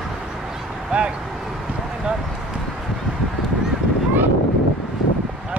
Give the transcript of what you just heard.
Back.